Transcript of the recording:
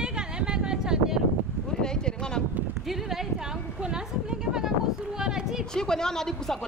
Nhai mai Kachadero. Uri right here, mwanangu? Ndiri right hangu. Ko nhasi munenge makangosuruwara chii? Chiko nevana vadi kusagona.